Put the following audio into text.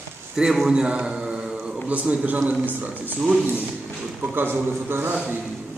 Требування обласної державної адміністрації. Сьогодні от показували фотографії.